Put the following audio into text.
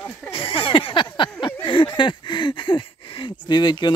Snidaikuna.